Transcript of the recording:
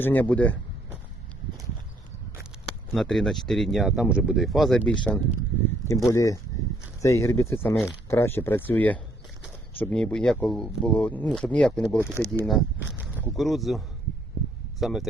Зниження буде на 3-4 дня, а там вже буде і фаза більша. Тим більше цей гербіцид саме краще працює, щоб ніякого було, ну, щоб ніякої не було післядії на кукурудзу. Саме в